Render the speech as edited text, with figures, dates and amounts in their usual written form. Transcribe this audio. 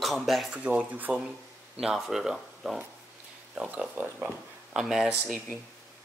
Come back for y'all, you feel me? Nah, for real though. Don't cuff us, bro. I'm mad sleepy.